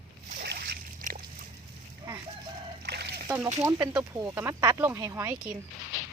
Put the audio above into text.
อ่ะ ต้นมะฮุ่งเป็นตัวผู้ก็มาตัดลงให้หอยกิน